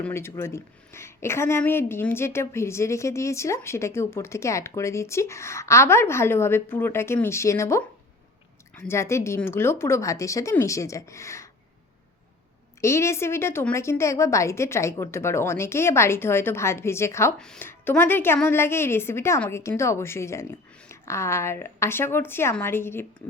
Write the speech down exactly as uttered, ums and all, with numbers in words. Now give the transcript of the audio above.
গোলমরিচ গুঁড়ো দিই। এখানে আমি এই ডিম যেটা ভেজে রেখে দিয়েছিলাম সেটাকে উপর থেকে অ্যাড করে দিচ্ছি। আবার ভালোভাবে পুরোটাকে মিশিয়ে নেব, যাতে ডিমগুলো পুরো ভাতের সাথে মিশে যায়। এই রেসিপিটা তোমরা কিন্তু একবার বাড়িতে ট্রাই করতে পারো। অনেকেই বাড়িতে হয়তো ভাত ভেজে খাও। তোমাদের কেমন লাগে এই রেসিপিটা আমাকে কিন্তু অবশ্যই জানিও। আর আশা করছি আমার এই।